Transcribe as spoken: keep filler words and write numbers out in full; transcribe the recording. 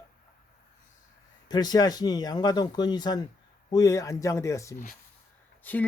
별세하시니 양가동 건위산 후에 안장되었습니다.